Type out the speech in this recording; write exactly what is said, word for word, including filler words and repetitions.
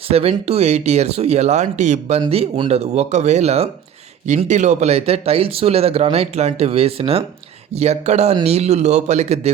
Seven to eight years ఎలాంటి ఇబ్బంది ఉండదు. ఒకవేళ ఇంటి లోపలైతే టైల్స్ లేదా గ్రానైట్ లాంటివి వేసిన ఎక్కడ నీళ్లు లోపలికి దిగ.